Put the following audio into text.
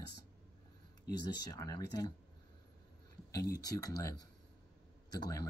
Use this shit on everything, and you too can live the glamorous.